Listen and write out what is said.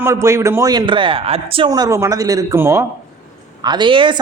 போய்விடுமோ என்ற அச்ச உணர்வு மனதில் இருக்குமோ, அதே.